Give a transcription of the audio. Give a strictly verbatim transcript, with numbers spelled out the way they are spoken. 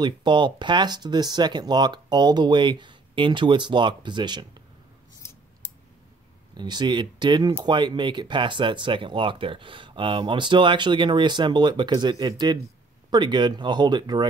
Fall past this second lock all the way into its locked position. And you see it didn't quite make it past that second lock there. Um, I'm still actually gonna reassemble it because it, it did pretty good. I'll hold it direct.